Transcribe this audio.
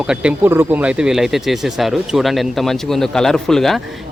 ఒక టెంపుల్ రూపంలో అయితే వీళ్ళైతే చేసేసారు. చూడండి ఎంత మంచిగా ఉందో కలర్ఫుల్గా.